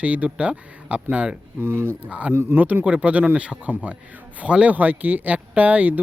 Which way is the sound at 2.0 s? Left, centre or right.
Right.